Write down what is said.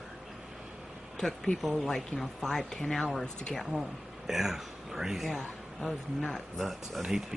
Took people like, 5-10 hours to get home. Yeah, crazy. Yeah, that was nuts. Nuts. I'd hate to be.